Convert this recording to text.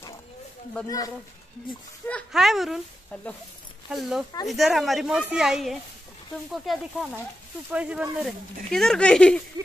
बंदर। हाय Varun. Hello. Hello, इधर हमारी मौसी आई है। तुमको क्या दिखाना है? तू पैसे बंदर है, किधर गई?